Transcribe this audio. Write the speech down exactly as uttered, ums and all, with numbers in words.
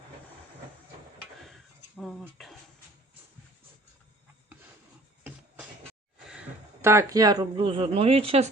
От. Так, я роблю з одної частини.